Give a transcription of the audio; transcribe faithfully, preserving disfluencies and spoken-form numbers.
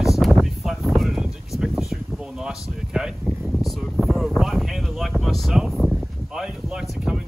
Be flat-footed and expect to shoot the ball nicely, okay? So for a right-hander like myself, I like to come in.